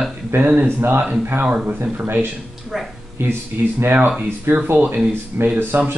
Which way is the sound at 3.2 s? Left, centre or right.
Right.